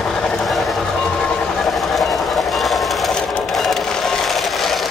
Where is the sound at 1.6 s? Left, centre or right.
Centre.